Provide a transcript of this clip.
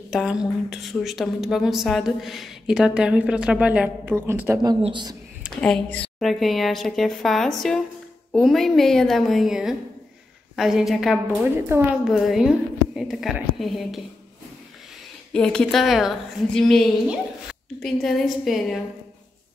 Tá muito sujo, tá muito bagunçado e tá até ruim pra trabalhar por conta da bagunça. É isso. Pra quem acha que é fácil, 1:30 da manhã, a gente acabou de tomar banho. Eita, caralho, errei aqui. E aqui tá ela, de meinha, pintando espelho, ó.